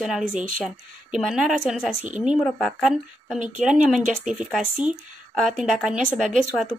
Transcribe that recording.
Rationalization, di mana rasionalisasi ini merupakan pemikiran yang menjustifikasi tindakannya sebagai suatu